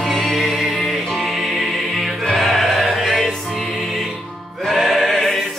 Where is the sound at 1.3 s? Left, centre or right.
Centre.